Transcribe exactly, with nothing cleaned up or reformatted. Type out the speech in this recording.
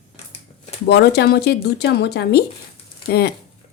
বড় চামচের দু চামচ আমি।